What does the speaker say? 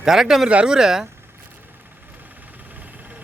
కరెక్టే, మీరు జరుగురే.